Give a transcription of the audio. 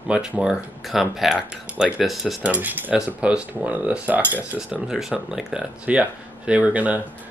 Much more compact like this system as opposed to one of the Saka systems or something like that. So yeah, today we're gonna